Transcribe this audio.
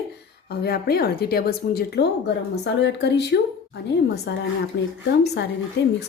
હવે આપણે અડધી ટેબલ સ્પૂન જેટલો ગરમ મસાલો એડ કરીશું અને મસાલાને આપણે એકદમ સારી રીતે મિક્સ.